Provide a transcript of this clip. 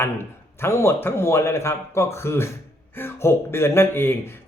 ทั้งหมดทั้งมวลแล้วนะครับก็คือ 6 เดือนนั่นเอง